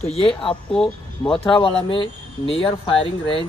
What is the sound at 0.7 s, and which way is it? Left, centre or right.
Speech, centre.